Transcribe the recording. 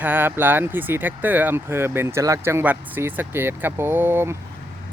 ครับร้าน PC Tractor อำเภอเบญจลักษ์จังหวัดศรีสะเกษครับผม